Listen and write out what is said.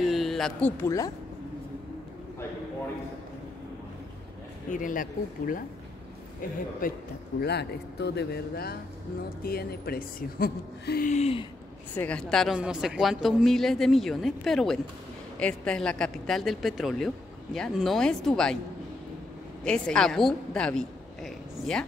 La cúpula. Miren la cúpula. Es espectacular. Esto de verdad no tiene precio. Se gastaron no sé cuántos miles de millones, pero bueno, esta es la capital del petróleo, ¿ya? No es Dubái, es Abu Dhabi, ¿ya?